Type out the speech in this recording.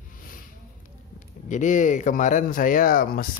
Jadi kemarin saya